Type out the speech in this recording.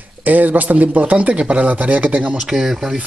Es bastante importante que para la tarea que tengamos que realizar